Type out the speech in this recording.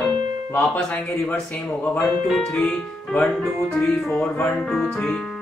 वापस आएंगे, reverse same होगा, 1 2 3 1 2 3 4 1 2 3।